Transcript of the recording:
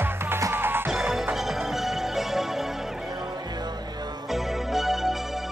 (no speech)